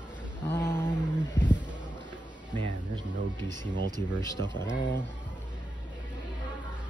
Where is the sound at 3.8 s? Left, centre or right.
Centre.